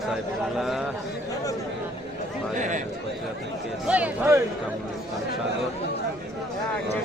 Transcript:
সাইফুল্লাহ, বাগেরহাটের কচুয়া থেকে ধন্যবাদ কামরুল ইসলাম সাগর।